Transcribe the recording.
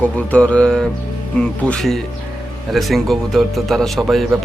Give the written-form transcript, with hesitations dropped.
কবুতর পুষি, রেসিং কবুতর, তো তারা সবাই এই ব্যাপারে।